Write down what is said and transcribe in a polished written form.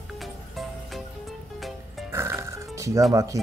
기가 막히게.